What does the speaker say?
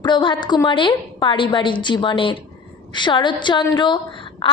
প্রভাত কুমারের পারিবারিক জীবনের। শরৎচন্দ্র।